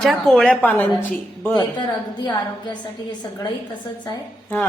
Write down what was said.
कोवळ्या पानांची. बर. ते तर अगदी आरोग्यासाठी हे सगळंही तसंच आहे.